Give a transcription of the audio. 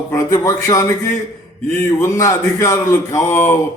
ప్రతిపక్షానికి ఈ ఉన్న అధికారులు.